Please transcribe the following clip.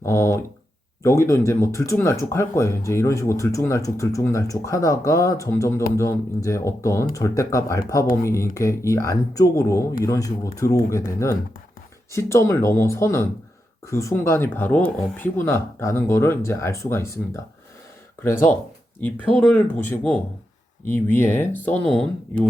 여기도 이제 뭐 들쭉날쭉 할 거예요. 이제 이런 식으로 들쭉날쭉 들쭉날쭉 하다가 점점 점점 이제 어떤 절대값 알파 범위 이렇게 이 안쪽으로 이런 식으로 들어오게 되는 시점을 넘어서는 그 순간이 바로 P구나라는 거를 이제 알 수가 있습니다. 그래서 이 표를 보시고 이 위에 써놓은 요